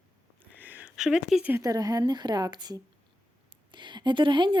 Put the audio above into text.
Швидкість гетерогенних реакцій. Гетерогенні